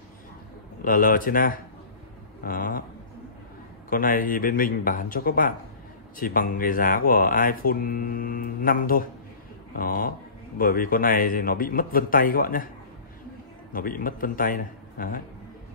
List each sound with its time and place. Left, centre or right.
0.8 s speech: left
2.4 s a sound: left
3.9 s speech: left
13.7 s speech: left